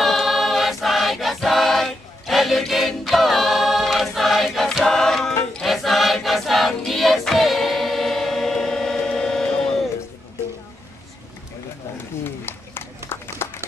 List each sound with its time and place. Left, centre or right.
0.0 s choir: centre
12.2 s run: left